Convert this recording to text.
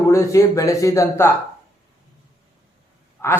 ಉಳಿಸಿ ಬೆಳೆಸಿದಂಥ.